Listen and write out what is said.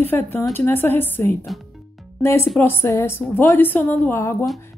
Desinfetante nessa receita. Nesse processo, vou adicionando água.